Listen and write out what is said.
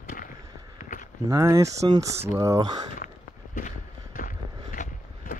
Nice and slow.